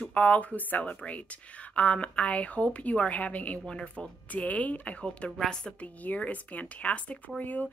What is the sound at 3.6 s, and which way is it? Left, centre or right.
Speech, centre.